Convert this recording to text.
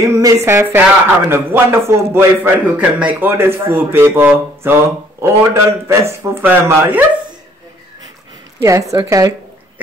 You missed out having a wonderful boyfriend who can make all this food, people. So, all the best for Ferma, yes? Yes, okay.